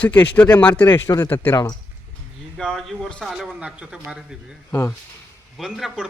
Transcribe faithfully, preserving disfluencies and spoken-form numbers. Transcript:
ವರ್ಷಕ್ಕೆ ಎಷ್ಟು ಜೊತೆ ಮಾರ್ತೀರಾ, ಎಷ್ಟು ಜೊತೆ ತರ್ತೀರಾ ಅಣ್ಣ? ಈಗ ಈ ವರ್ಷ ಅಲ್ಲೇ ಒಂದು ನಾಲ್ಕು ಜೊತೆ ಮಾರಿದ್ದೀವಿ. ಹಾಂ. ಬಂದರೆ.